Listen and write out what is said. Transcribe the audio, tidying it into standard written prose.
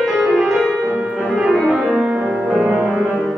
(no speech)